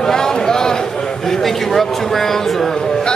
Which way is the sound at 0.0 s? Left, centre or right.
Centre.